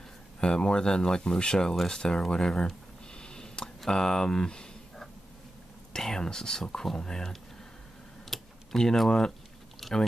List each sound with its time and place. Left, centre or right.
0.4 s speech: centre
3.2 s a sound: centre
5.9 s speech: centre
8.3 s computer keyboard: centre
9.8 s chewing: centre